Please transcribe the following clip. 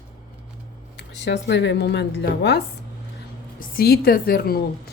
Щасливий момент для вас. Сійте зерно.